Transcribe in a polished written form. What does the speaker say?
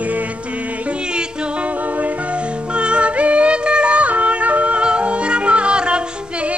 ייטול. הביט אל האור המערב.